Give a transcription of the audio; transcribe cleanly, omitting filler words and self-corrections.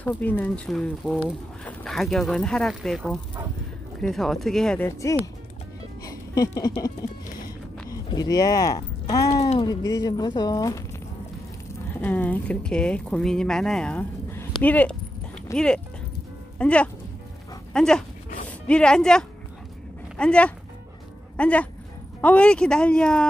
소비는 줄고 가격은 하락되고 그래서 어떻게 해야 될지. 미르야, 아, 우리 미르 좀 보소. 그렇게 고민이 많아요. 미르, 미르, 앉아, 앉아, 미르 앉아, 앉아, 앉아. 아, 왜 이렇게 난리야?